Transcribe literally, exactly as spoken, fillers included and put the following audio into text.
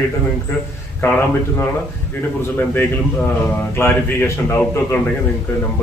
നിങ്ങൾക്ക് കാണാൻ പറ്റുന്നതാണ്. ഇതിനെക്കുറിച്ചുള്ള എന്തെങ്കിലും ക്ലാരിഫിക്കേഷൻ ഡൗട്ടൊക്കെ ഉണ്ടെങ്കിൽ നിങ്ങൾക്ക് നമ്പർ.